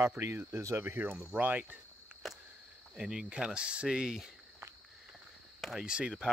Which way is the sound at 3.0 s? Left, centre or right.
Centre.